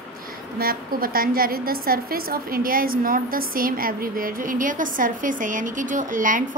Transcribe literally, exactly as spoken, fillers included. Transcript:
मैं आपको बताने जा रही हूँ। The surface of India is not the same everywhere. जो इंडिया का सरफेस है, यानी कि जो लैंड।